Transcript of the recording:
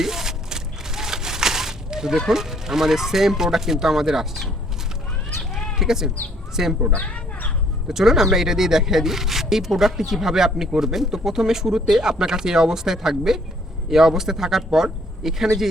তো দেখুন আমাদের সেম প্রোডাক্ট কিন্তু আমাদের আসছে, ঠিক আছে, সেম প্রোডাক্ট। তো চলুন আমরা এটা দিয়ে দেখিয়ে দিই এই প্রোডাক্টটি কীভাবে আপনি করবেন। তো প্রথমে শুরুতে আপনার কাছে এই অবস্থায় থাকবে। এই অবস্থায় থাকার পর এখানে যে